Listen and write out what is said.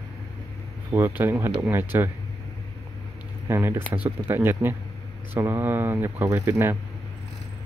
Phù hợp cho những hoạt động ngoài trời. Hàng này được sản xuất tại Nhật nhé, sau đó nhập khẩu về Việt Nam.